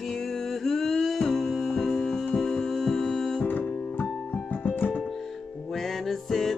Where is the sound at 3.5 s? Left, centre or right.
Left.